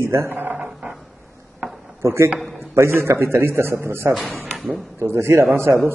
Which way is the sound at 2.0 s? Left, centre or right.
Right.